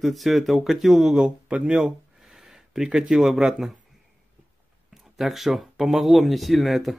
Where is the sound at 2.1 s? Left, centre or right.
Centre.